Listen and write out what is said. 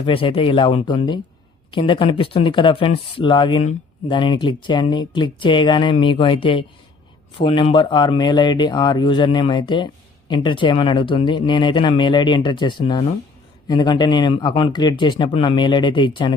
Interface అయితే ఇలా ఉంటుంది. కింద కనిపిస్తుంది కదా ఫ్రెండ్స్ లాగిన్, దానిని క్లిక్ చేయండి. క్లిక్ చేయగానే మీకు అయితే phone number or mail ID or user name అయితే ఎంటర్ చేయమని అడుగుతుంది. నేనైతే నా mail ID enter చేస్తున్నాను, ఎందుకంటే నేను అకౌంట్ క్రియేట్ చేసినప్పుడు నా మెయిల్ ఐడి అయితే ఇచ్చాను.